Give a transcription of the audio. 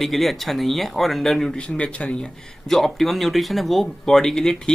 के लिए अच्छा नहीं है और अंडर न्यूट्रिशन भी अच्छा नहीं है। जो ऑप्टिमम न्यूट्रिशन है वो बॉडी के लिए ठीक।